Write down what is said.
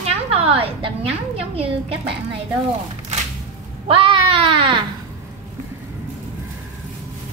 Ngắn thôi, đầm ngắn giống như các bạn này luôn. Wow.